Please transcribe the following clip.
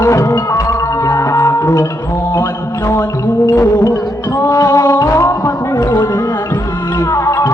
อยากรวมพรนอนคู่ ขอพระทูเนื้อดี